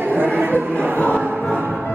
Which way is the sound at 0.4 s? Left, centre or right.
Right.